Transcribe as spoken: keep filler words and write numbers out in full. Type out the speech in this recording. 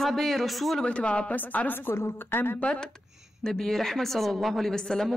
صحابہ رسول ؤتھۍ واپس، عرض کوٚرہُکھ۔ امہِ پتہٕ نبی رحمت صلی اللہ علیہ وسلم۔